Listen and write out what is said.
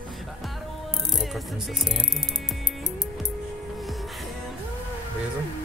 Vou colocar aqui em 60. Beleza?